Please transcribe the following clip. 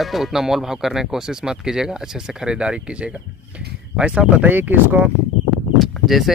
तो उतना मोल भाव करने की कोशिश मत कीजिएगा, अच्छे से ख़रीदारी कीजिएगा। भाई साहब बताइए कि इसको जैसे।